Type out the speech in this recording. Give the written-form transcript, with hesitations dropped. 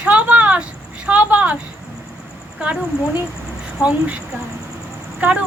সাবাস সাবাস। কারো মনে সংস্কার, কারো।